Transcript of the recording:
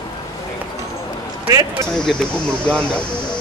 Sayogeddeko mu Luganda.